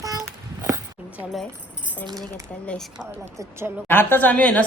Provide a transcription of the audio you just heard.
चालू आहे आणि मी घेतला लेस खावायला, तर चलो. आताच आम्ही आहे ना.